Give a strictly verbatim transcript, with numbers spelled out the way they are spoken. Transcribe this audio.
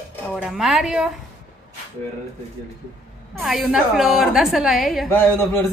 Ahora Mario. Voy a agarrar este aquí. Hay una flor, dásela a ella. Vaya, una flor.